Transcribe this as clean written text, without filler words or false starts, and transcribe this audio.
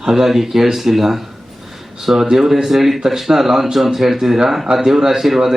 ಹಾಗಾಗಿ ಕೇಳಿಸ್ಲಿಲ್ಲ. ಸೊ ದೇವ್ರ ಹೆಸರು ಹೇಳಿದ ತಕ್ಷಣ ಲಾಂಚು ಅಂತ ಹೇಳ್ತಿದ್ದೀರಾ. ಆ ದೇವ್ರ ಆಶೀರ್ವಾದ.